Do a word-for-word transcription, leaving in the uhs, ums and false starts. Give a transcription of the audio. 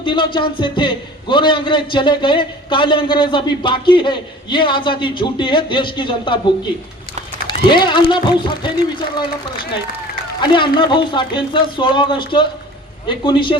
दिलो जान से थे, गोरे अंग्रेज चले गए, काले अंग्रेज अभी बाकी है, ये आजादी झूठी है, देश की जनता भूखी. हे अण्णाभाऊ साठेंनी विचारलेला प्रश्न आहे. आणि अण्णाभाऊ साठेंचं सोळा ऑगस्ट एकोणीसशे.